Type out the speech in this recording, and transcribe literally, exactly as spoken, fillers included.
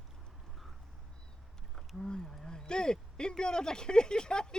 Ty, im biorę takie większe.